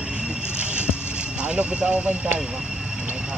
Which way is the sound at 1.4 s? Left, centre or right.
Right.